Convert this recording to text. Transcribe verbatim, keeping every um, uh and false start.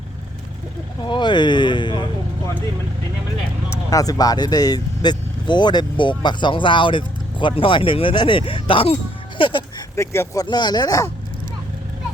โอ้ย ก่อนองค์ก่อนที่มันไอเนี้ยมันแหลมมาออก ห้าสิบบาทได้ได้ได้โอ้ได้โบกบักสองซาวได้ขวดน้อยหนึ่งเลยนะนี่ตัง ได้เกือบขวดน้อยเลยนะ